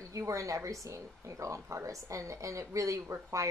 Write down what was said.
You were in every scene in Girl in Progress, and it really required.